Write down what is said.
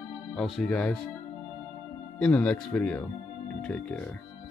I'll see you guys in the next video. Do take care.